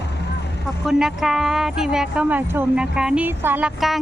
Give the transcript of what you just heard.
ขอบคุณนะคะที่แวะเข้ามาชมนะคะ นี่ศาลากลาง